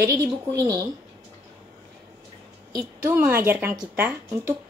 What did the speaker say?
Jadi di buku ini itu mengajarkan kita untuk